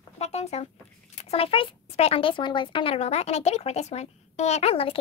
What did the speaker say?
back then. So my first spread on this one was I'm Not a Robot, and I did record this one, and I love this.